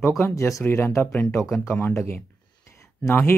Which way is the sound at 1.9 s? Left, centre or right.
Left.